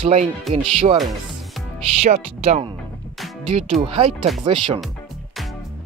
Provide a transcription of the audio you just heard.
Line Insurance shut down due to high taxation.